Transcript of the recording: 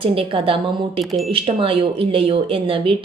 അച്ഛന്റെ കഥ മമ്മൂട്ടിക്ക് ഇഷ്ടമായോ ഇല്ലയോ എന്ന്.